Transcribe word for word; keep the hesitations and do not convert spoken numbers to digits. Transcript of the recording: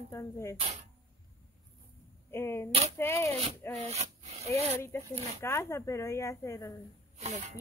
Entonces, eh, no sé, eh, ella ahorita está en la casa, pero ella hace el, el